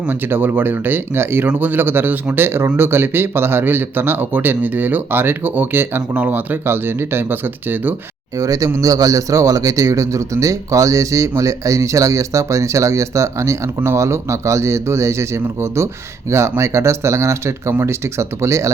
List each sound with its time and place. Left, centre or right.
0.1 s speech: right
8.4 s speech: right